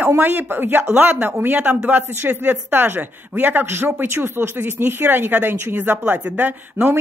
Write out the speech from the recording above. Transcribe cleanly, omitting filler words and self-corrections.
Ладно, у меня там 26 лет стажа. Я как жопой чувствовала, что здесь ни хера никогда ничего не заплатят, да? Но у